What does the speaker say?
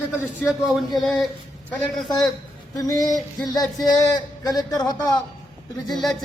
त्याचे शेत वाहून गेले. कलेक्टर साहेब, तुम्ही जिल्ह्याचे कलेक्टर होता, तुम्ही जिल्ह्याचे.